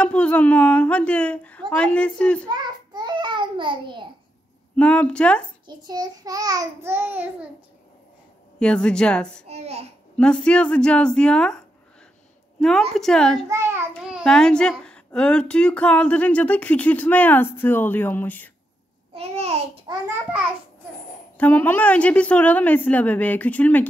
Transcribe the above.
Yap o zaman. Hadi. Annesi Yastığı yazmalıyız. Ne yapacağız? Küçültme yastığı yazacağız. Yazacağız. Evet. Nasıl yazacağız ya? Ne yapacağız? Bence örtüyü kaldırınca da küçültme yastığı oluyormuş. Evet, ona bastım. Tamam ama önce bir soralım Esila bebeğe. Küçülmek